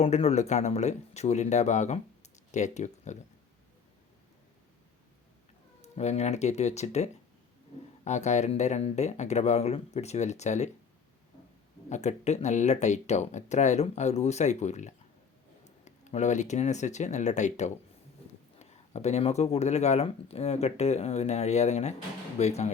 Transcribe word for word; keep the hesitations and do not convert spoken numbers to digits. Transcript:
റൗണ്ടിന്റെ ഉള്ളിലേക്കാണ് നമ്മൾ ചൂലിന്റെ ആ ഭാഗം കയറ്റി വെക്കുന്നത്. അതെങ്ങനെയാണ് കയറ്റി വെച്ചിട്ട് ആ കയറിന്റെ രണ്ട് അഗ്രഭാഗങ്ങളും പിടിച്ച് വലിച്ചാൽ ആ കെട്ട് നല്ല ടൈറ്റാവും. എത്ര ആയാലും അത് ലൂസായി പോരില്ല. നമ്മൾ വലിക്കുന്നതിനനുസരിച്ച് നല്ല ടൈറ്റാവും. അപ്പോൾ നമുക്ക് കൂടുതൽ കാലം കെട്ട് പിന്നെ അഴിയാതെ ഇങ്ങനെ ഉപയോഗിക്കാൻ കഴിയും.